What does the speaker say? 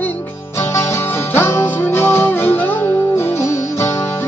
Sometimes when you're alone, you